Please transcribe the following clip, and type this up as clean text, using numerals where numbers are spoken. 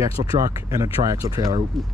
Axle truck and a triaxle trailer.